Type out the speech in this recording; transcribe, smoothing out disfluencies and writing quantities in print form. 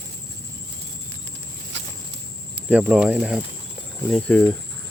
เรียบร้อยนะครับ นี่คือ